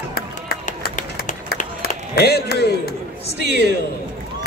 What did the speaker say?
Andrew Steele.